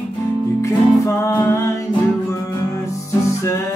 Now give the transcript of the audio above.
You can't find the words to say.